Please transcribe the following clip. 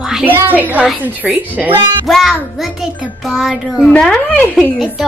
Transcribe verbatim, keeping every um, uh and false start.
These take concentration. Wow, look at the bottle. Nice.